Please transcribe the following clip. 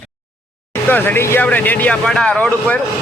તો ચડી ગયા આપણે ડેડિયાપાડા રોડ ઉપર.